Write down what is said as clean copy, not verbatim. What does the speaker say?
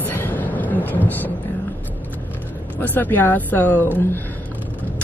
Let me turn this shit down. What's up, y'all? So